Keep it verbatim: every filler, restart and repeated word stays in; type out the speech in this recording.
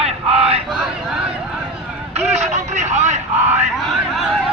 হায়, police মন্ত্রী হায় হায়।